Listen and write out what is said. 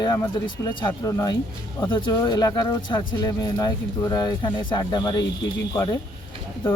আমাদের স্কুলের ছাত্র নয়, অথচ এলাকারও ছেলে মেয়ে নয়, কিন্তু ওরা এখানে এসে আড্ডা মারে, ইভটিজিং করে। তো।